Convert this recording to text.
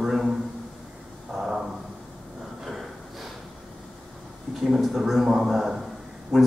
Room. He came into the room on Wednesday.